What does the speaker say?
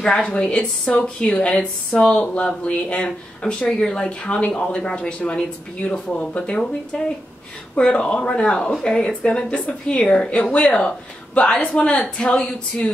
Graduate, it's so cute and it's so lovely, and I'm sure you're like counting all the graduation money. It's beautiful, but there will be a day where it'll all run out, okay? It's gonna disappear. It will. But I just want to tell you to